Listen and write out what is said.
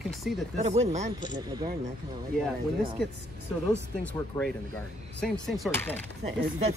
Can see that this. But I wouldn't mind putting it in the garden. I kind of like that Yeah, when this gets, so those things work great in the garden. Same sort of thing. That's